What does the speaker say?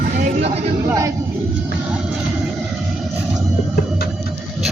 এগুলো থেকে কোথায়?